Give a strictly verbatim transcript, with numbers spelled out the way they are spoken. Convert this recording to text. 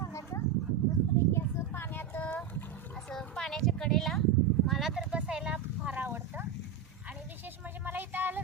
सांगायचं, मस्तपैकी असं पाण्यात, असं पाण्याच्या कडेला मला तर बसायला फार आवडतं. आणि विशेष म्हणजे मला इथं आलं.